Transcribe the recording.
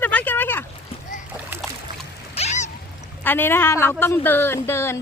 The bucket right here. อันนี้นะคะ เราต้องเดินเดิน